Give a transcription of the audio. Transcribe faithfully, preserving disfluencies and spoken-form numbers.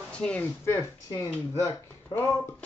fourteen fifteen, the Cup.